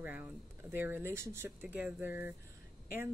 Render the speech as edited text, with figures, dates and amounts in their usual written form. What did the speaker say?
Around their relationship together and